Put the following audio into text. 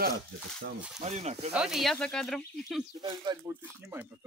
Марина, когда, Вот и я за кадром. Когда видать будет, ты снимай потом.